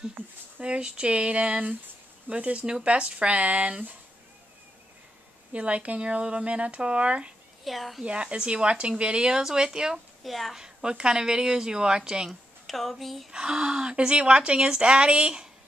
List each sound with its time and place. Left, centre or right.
0.2 s speech: right
0.6 s speech: right
5.5 s speech: right
7.6 s a woman's voice: centre
8.0 s speech: right
10.2 s a woman's voice: centre
10.5 s speech: centre
12.3 s a woman's voice: centre
13.3 s speech: centre